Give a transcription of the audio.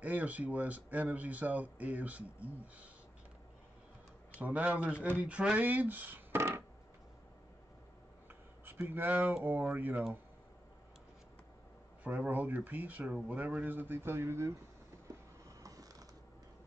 AFC West, NFC South, AFC East. So now if there's any trades, speak now or, you know, forever hold your peace or whatever it is that they tell you to do.